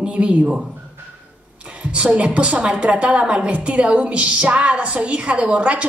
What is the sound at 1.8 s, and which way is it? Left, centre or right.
A woman's voice, right.